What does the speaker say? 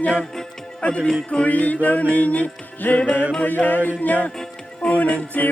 Од віку і донині живе моя рідня у ненці.